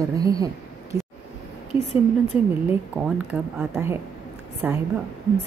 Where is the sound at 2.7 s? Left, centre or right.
Centre.